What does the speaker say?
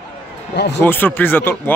O surprinzător.